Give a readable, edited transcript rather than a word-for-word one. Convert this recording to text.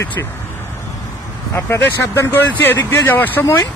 দিচ্ছি, আপনাদের সাবধান করে দিচ্ছি। এদিক দিয়ে যাওয়ার সময়।